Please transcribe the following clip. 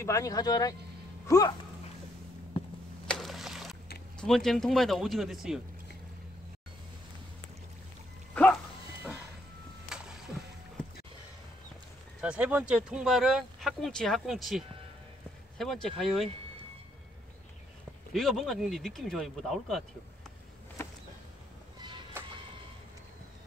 많이 가져와라. 흐아! 두 번째는 통발에다 오징어 됐어요. 가! 자, 세 번째 통발은 학꽁치, 학꽁치. 세 번째 가요. 여기가 뭔가 근데 느낌이 좋아요. 뭐 나올 것 같아요.